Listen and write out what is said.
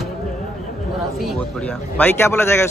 बहुत बढ़िया। भाई क्या बोला जाएगा?